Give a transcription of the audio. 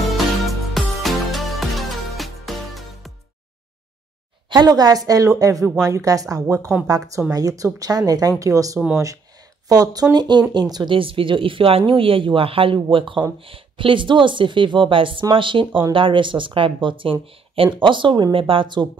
Hello guys, hello everyone. You guys are welcome back to my YouTube channel. Thank you all so much for tuning in today's video. If you are new here, you are highly welcome. Please do us a favor by smashing on that red subscribe button, and also remember to